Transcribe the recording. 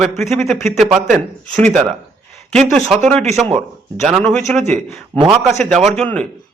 পৃথিবীতে ফিরতে পারতেন সুনিতারা। কিন্তু 17ই ডিসেম্বর জানানো হয়েছিল যে মহাকাশে যাওয়ার জন্য